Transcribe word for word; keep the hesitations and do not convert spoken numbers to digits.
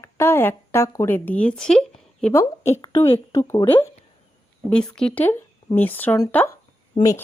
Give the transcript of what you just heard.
একটা একটা করে দিয়েছি এবং একটু একটু করে বিস্কিটের মিশ্রণটা মেখে।